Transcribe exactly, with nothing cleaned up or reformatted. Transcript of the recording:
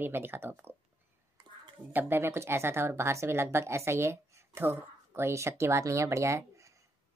मैं दिखाता हूँ आपको। डब्बे में कुछ ऐसा था और बाहर से भी लगभग ऐसा ही है, तो कोई शक की बात नहीं है, बढ़िया है।